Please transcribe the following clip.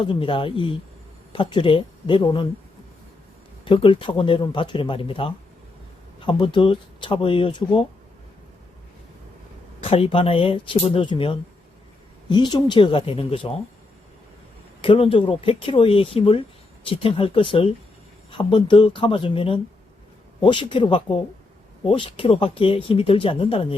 줍니다. 이 밧줄에 내려오는 벽을 타고 내려오는 밧줄에 말입니다. 한 번 더 잡아주고 카리바나에 집어넣어주면 이중 제어가 되는 거죠. 결론적으로 100kg의 힘을 지탱할 것을 한 번 더 감아주면은 50kg 받고 50kg 밖에 힘이 들지 않는다는.